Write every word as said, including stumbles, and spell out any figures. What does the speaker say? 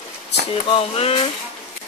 즐거움을.